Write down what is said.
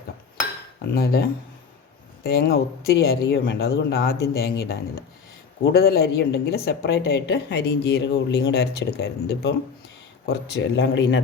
എന്നാൽ തേങ്ങ ഒത്തിരി അരിയും വേണ്ട, അതുകൊണ്ട് ആദ്യം തേങ്ങ ഇടാഞ്ഞത്. കൂടുതൽ അരിയുണ്ടെങ്കിൽ സെപ്പറേറ്റായിട്ട് അരിയും ജീരകവും ഉള്ളിയും കൂടെ അരച്ചെടുക്കാമായിരുന്നു. ഇതിപ്പം കുറച്ച് എല്ലാം കൂടി ഇതിനകത്ത്.